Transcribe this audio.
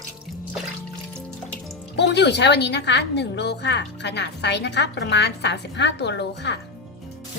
กุ้งที่อุ๋ยใช้วันนี้นะคะ 1 โลค่ะ ขนาดไซส์นะคะ ประมาณ 35 ตัวโลค่ะ